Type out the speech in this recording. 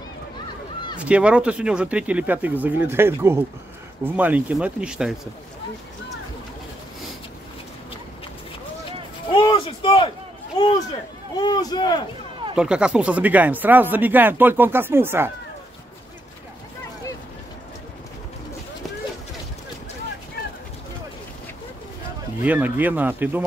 В те ворота сегодня уже третий или пятый заглядает гол. В маленький, но это не считается. Уже, стой! Уже! Уже! Только коснулся, забегаем. Сразу забегаем, только он коснулся. Гена, Гена, ты думал...